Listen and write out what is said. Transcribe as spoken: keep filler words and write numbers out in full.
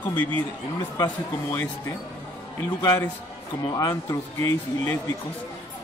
Convivir en un espacio como este, en lugares como antros gays y lésbicos.